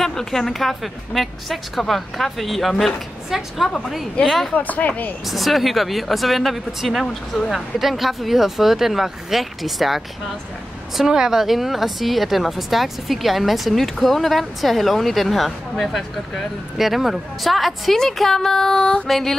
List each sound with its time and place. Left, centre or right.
0.0 s a woman's voice: centre
4.6 s speech: left
5.2 s a woman's voice: centre
11.1 s a woman's voice: centre
19.0 s a woman's voice: centre